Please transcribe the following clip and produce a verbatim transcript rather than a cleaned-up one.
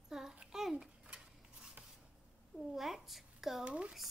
The end. Let's go.